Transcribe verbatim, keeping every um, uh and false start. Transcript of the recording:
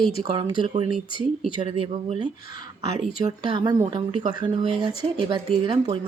এই যে গরম জল করে নিচ্ছি ইঁচড়ে দেবো বলে। আর ইঁচড়টা আমার মোটামুটি কষানো হয়ে গেছে। এবার দিয়ে দিলাম পরিমাণ।